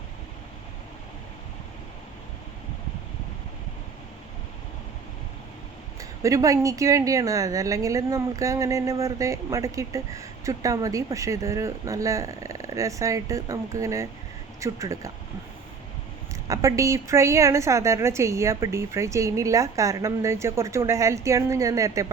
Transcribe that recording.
ഒരു ഭംഗിക്ക് വേണ്ടിയാണ്, അതല്ലെങ്കിൽ നമുക്ക് അങ്ങനെ തന്നെ വെറുതെ മടക്കിയിട്ട് ചുട്ടാൽ മതി. പക്ഷേ ഇതൊരു നല്ല രസമായിട്ട് നമുക്കിങ്ങനെ ചുട്ടെടുക്കാം. അപ്പോൾ ഡീപ് ഫ്രൈ ആണ് സാധാരണ ചെയ്യുക. അപ്പോൾ ഡീപ് ഫ്രൈ ചെയ്യുന്നില്ല, കാരണം എന്താ വെച്ചാൽ കുറച്ചും കൂടെ ഹെൽത്തിയാണെന്ന് ഞാൻ നേരത്തെ